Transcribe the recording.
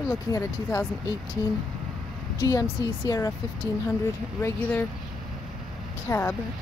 We're looking at a 2018 GMC Sierra 1500 regular cab.